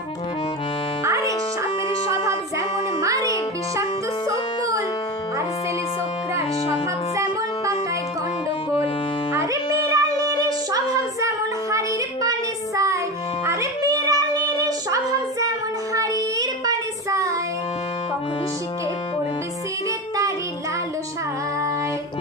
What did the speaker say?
আরে সাপের স্বভাব যেমন মারে বিষাক্ত সবল, আর ছেলে ছোকরার স্বভাব যেমন পাকায় গন্ডগোল। আরে বিড়ালের স্বভাব যেমন হাড়ির পানি চায়, আরে বিড়ালের স্বভাব যেমন হাড়ির পানি চায়, কখন শিকে পড়বে সিরে তারি লালসায়।